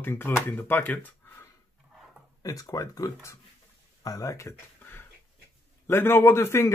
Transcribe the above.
Included in the packet. It's quite good. I like it. Let me know what you think.